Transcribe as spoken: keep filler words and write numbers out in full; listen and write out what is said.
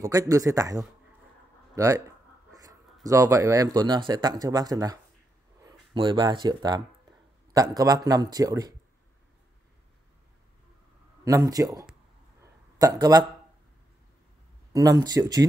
Có cách đưa xe tải thôi. Đấy. Do vậy mà em Tuấn sẽ tặng cho bác xem nào. mười ba triệu tám. Tặng các bác năm triệu đi. năm triệu. Tặng các bác năm triệu chín.